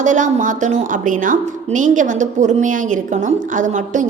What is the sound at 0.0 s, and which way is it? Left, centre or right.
A woman's voice, right.